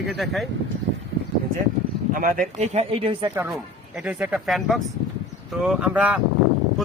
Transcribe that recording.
দেখাই যে আমাদের এইটা হচ্ছে একটা রুম, এটা হচ্ছে একটা ফ্যান বক্স। তো আমরা।